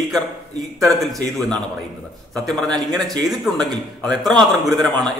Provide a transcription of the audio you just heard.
Speaker ഇത്തരത്തിൽ ചെയ്തു എന്നാണ് പറയുന്നത്. സത്യം പറഞ്ഞാൽ ഇങ്ങനെ ചെയ്തിട്ടുണ്ടെങ്കിൽ അത് എത്രമാത്രം ഗുരുതരമാണ്.